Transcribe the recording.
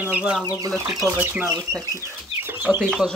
Planowałam w ogóle kupować małych takich o tej porze.